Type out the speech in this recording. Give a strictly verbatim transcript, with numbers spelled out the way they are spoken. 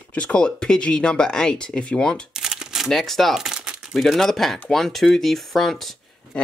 Just call it Pidgey number eight if you want. Next up, we got another pack. One to the front.